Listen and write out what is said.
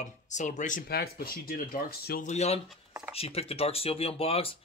celebration packs, but she did a Dark Sylveon. She picked the Dark Sylveon box.